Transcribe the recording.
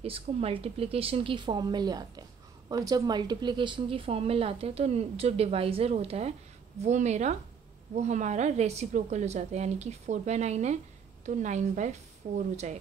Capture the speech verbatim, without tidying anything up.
इसको मल्टीप्लिकेशन की फॉर्म में ले आते हैं, और जब मल्टीप्लिकेशन की फॉर्म में लाते हैं तो जो डिवाइज़र होता है वो मेरा वो हमारा रेसिप्रोकल हो जाता है, यानी कि four by nine है तो nine by four हो जाएगा।